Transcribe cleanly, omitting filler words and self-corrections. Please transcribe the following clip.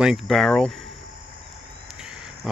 Length barrel.